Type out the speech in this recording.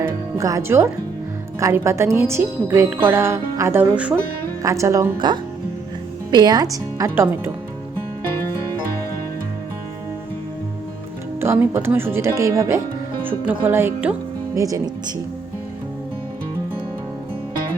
গাজর, কারি পাতা নিয়েছি, গ্রেট করা আদা রসুন, কাঁচা লঙ্কা, পেঁয়াজ আর টমেটো। তো আমি প্রথমে সুজিটাকে এইভাবে শুকনো খোলায় একটু ভেজে নিচ্ছি।